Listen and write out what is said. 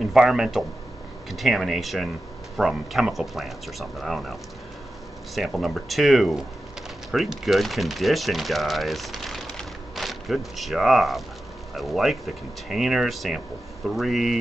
Environmental contamination from chemical plants or something. I don't know. Sample number 2. Pretty good condition, guys. Good job. I like the containers. Sample 3.